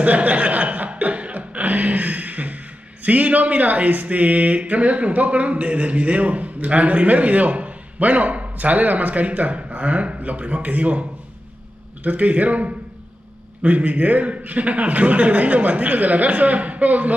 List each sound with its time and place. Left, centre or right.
0.0 s speech: right